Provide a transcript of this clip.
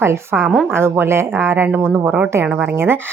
അൽഫാമും അതുപോലെ 2-3 പൊറോട്ടയാണ് പറഞ്ഞത്.